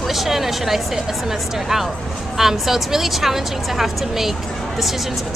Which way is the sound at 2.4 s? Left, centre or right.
Centre.